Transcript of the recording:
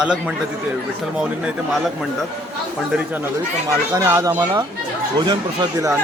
मालक म्हणतात तिथे विठ्ठल माऊलींना, इथे मालक म्हणतात पंढरीच्या नगरीत. तर मालकाने आज आम्हाला भोजन प्रसाद दिला.